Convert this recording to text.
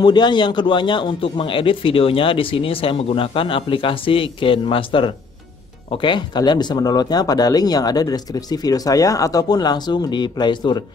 Kemudian yang keduanya untuk mengedit videonya, di sini saya menggunakan aplikasi KineMaster. Oke, kalian bisa mendownloadnya pada link yang ada di deskripsi video saya ataupun langsung di Play Store.